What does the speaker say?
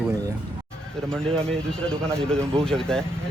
बघून येऊया. तर मंडळी, आम्ही दुसऱ्या दुकानात गेलो, तुम्ही बघू शकताय.